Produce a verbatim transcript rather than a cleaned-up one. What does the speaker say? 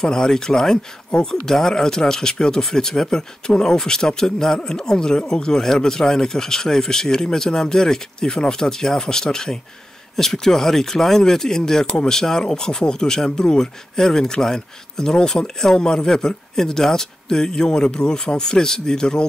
Van Harry Klein, ook daar uiteraard gespeeld door Fritz Wepper, toen overstapte naar een andere, ook door Herbert Reinecke geschreven serie met de naam Derrick, die vanaf dat jaar van start ging. Inspecteur Harry Klein werd in Der Kommissar opgevolgd door zijn broer Erwin Klein, een rol van Elmar Wepper, inderdaad de jongere broer van Frits, die de rol